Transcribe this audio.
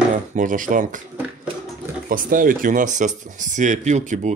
Можно шланг поставить, и у нас сейчас все опилки будут.